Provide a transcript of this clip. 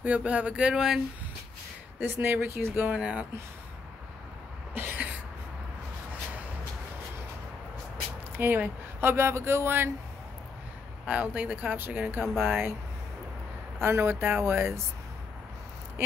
We hope you have a good one. This neighbor keeps going out. Anyway, hope you have a good one. I don't think the cops are going to come by. I don't know what that was.